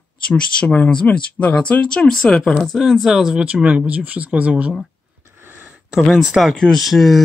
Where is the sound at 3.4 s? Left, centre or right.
Centre.